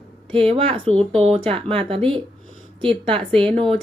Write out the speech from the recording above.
devasūto ca mātali, cittaseno